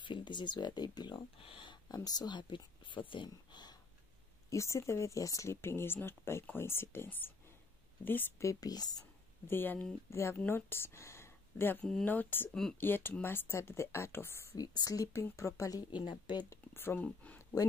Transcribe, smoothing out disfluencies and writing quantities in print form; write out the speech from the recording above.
Feel this is where they belong. I'm so happy for them. You see, the way they are sleeping is not by coincidence. These babies, they have not yet mastered the art of sleeping properly in a bed from when.